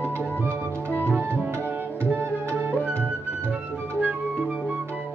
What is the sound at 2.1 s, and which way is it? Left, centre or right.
Tabla, right.